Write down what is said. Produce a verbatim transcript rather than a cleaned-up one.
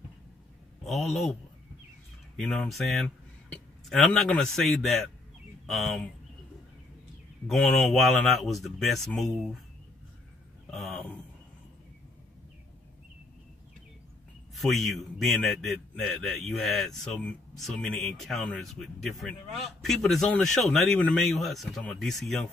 All over. You know what I'm saying? And I'm not gonna say that um, going on Wild 'N Out was the best move um, for you, being that that, that, that you had so, so many encounters with different people that's on the show, not even Emmanuel Hudson. I'm talking about D C Young.